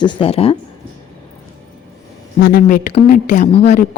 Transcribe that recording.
చూసారా, మనం పెట్టుకున్నట్టే అమ్మవారికి.